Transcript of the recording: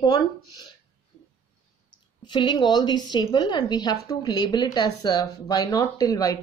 On filling all these table, and we have to label it as y0 till yt.